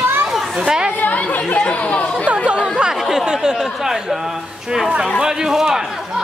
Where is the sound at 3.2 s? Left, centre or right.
Centre.